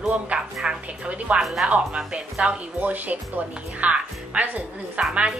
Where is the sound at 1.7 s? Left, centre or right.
Right.